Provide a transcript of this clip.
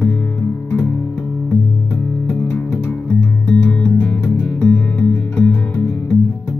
(no speech)